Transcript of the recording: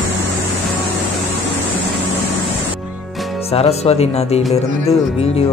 Saraswati நதியிலிருந்து video.